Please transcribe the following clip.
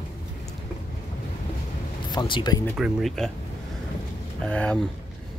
Fancy being the Grim Reaper.